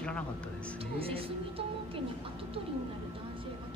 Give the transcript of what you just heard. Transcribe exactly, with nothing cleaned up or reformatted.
らなかったです。当時住友家に跡取りになる男性が。